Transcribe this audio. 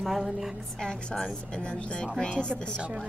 Axons, and then the gray is the cell body.